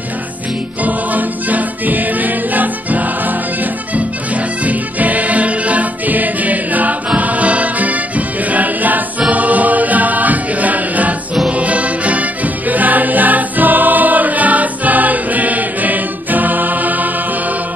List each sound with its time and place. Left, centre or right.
0.8 s music: right